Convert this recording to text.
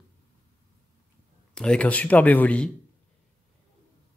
Avec un superbe Evoli.